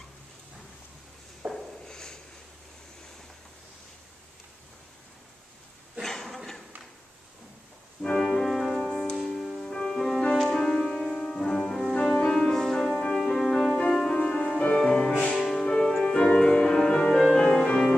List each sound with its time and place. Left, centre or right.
1.5 s a sound: centre
6.0 s a sound: centre
8.0 s organ: centre
8.4 s music: centre
9.2 s music: centre
9.6 s music: centre
15.3 s music: centre
15.6 s music: centre